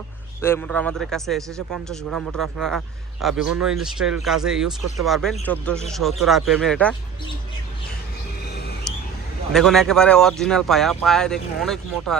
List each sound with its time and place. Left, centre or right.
0.4 s a man's voice: centre
8.4 s a sound: left
9.5 s a man's voice: centre